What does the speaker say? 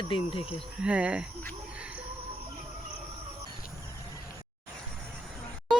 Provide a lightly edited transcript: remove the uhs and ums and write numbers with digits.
দিন থেকে। হ্যাঁ।